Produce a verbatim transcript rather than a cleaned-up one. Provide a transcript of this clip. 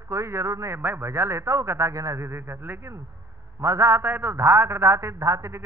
कोई जरूर नहीं, मैं बजा लेता हूँ कथा घेना धीरे कर, लेकिन मजा आता है तो धाक धाते धाते।